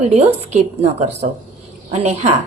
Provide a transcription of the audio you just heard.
Video skip ન કરશો. અને હા.